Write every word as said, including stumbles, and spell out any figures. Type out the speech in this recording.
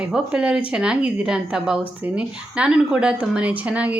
I hope ಎಲ್ಲರೂ ಚೆನ್ನಾಗಿದ್ದೀರಾ ಅಂತ ಭಾವಿಸ್ತೀನಿ. ನಾನು ಕೂಡ ತುಂಬಾ ಚೆನ್ನಾಗಿ.